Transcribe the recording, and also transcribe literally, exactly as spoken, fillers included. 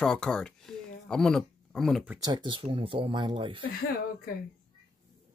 Card. Yeah. I'm gonna I'm gonna protect this one with all my life. Okay.